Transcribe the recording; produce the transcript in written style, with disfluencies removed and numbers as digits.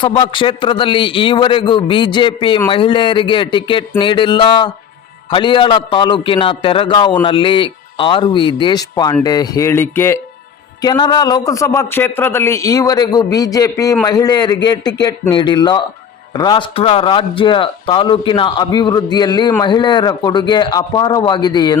ಲೋಕಸಭಾ ಕ್ಷೇತ್ರದಲ್ಲಿ ಈವರೆಗೂ ಬಿಜೆಪಿ ಮಹಿಳೆಯರಿಗೆ ಟಿಕೆಟ್ ನೀಡಿಲ್ಲ. ಹಳಿಯಾಳ ತಾಲೂಕಿನ ತೆರಗಾಂವ್ನಲ್ಲಿ ಆರ್.ವಿ. ದೇಶಪಾಂಡೆ ಹೇಳಿಕೆ. ಕೆನರಾ ಲೋಕಸಭಾ ಕ್ಷೇತ್ರದಲ್ಲಿ ಈವರೆಗೂ ಬಿಜೆಪಿ ಮಹಿಳೆಯರಿಗೆ ಟಿಕೆಟ್ ನೀಡಿಲ್ಲ. ರಾಷ್ಟ್ರ, ರಾಜ್ಯ, ತಾಲೂಕಿನ ಅಭಿವೃದ್ಧಿಯಲ್ಲಿ ಮಹಿಳೆಯರ ಕೊಡುಗೆ ಅಪಾರವಾಗಿದೆ.